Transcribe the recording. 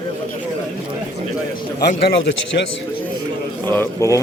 Hangi kanalda çıkacağız? Babam.